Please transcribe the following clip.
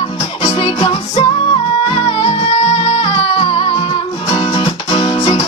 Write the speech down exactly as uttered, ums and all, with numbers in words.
Je suis comme ça. Je suis